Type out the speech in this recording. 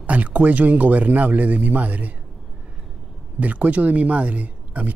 Al cuello ingobernable de mi madre, del cuello de mi madre a mi